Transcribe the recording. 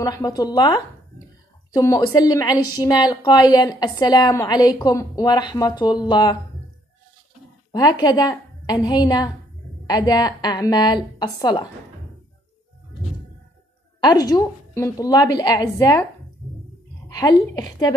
ورحمة الله، ثم أسلم عن الشمال قائلا السلام عليكم ورحمة الله. وهكذا أنهينا أداء أعمال الصلاة. أرجو من طلاب الأعزاء حل اختبر.